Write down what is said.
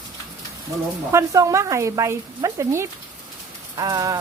บ่ลงบ่ เพิ่นส่งมาให้ใบมันจะมี